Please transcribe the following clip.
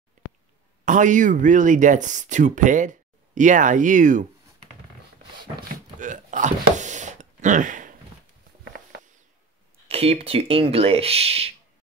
Are you really that stupid? Yeah, you. Keep to English.